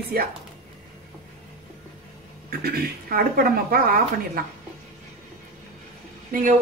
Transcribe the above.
ஈஸியாக அடுப்பை நம்ம இப்போ ஆஃப் பண்ணிடலாம். நீங்கள்